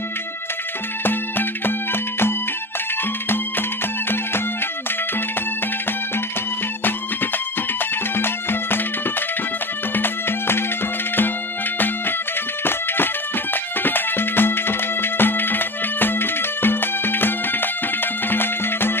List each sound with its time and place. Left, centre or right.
1.0 s music: left
8.2 s music: left
9.9 s music: left
12.6 s music: left